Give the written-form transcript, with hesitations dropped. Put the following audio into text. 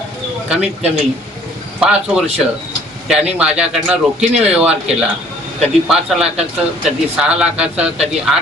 कमीत कमी 5 वर्ष त्यांनी माझ्याकडनं रोखीने व्यवहार केला. कधी 5 लाखाचं, कधी 6 लाखाचं, कधी 8.